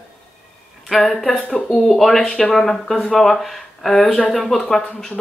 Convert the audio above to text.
Test u Oleśki, jak ona nam pokazywała, że ten podkład, muszę